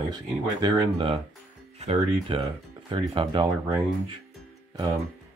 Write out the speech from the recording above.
Anyway, they're in the $30 to $35 range.